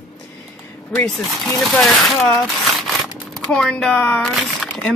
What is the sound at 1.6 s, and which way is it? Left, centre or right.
Speech, centre.